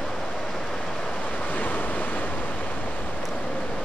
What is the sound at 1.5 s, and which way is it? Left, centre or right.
Waves, left.